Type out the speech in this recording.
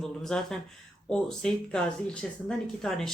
Buldum. Zaten o Seyitgazi ilçesinden iki tane.